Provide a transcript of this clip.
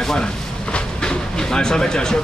过来，来，啥物食小？